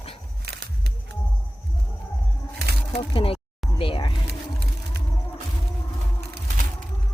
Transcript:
How can I get there?